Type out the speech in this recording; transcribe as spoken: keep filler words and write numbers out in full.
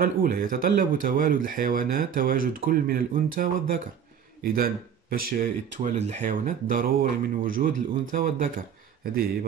الأولى، يتطلب توالد الحيوانات تواجد كل من الأنثى والذكر. إذا باش يتوالد الحيوانات ضروري من وجود الأنثى والذكر. هذه.